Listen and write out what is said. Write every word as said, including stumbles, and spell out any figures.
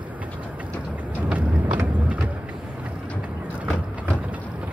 (no speech)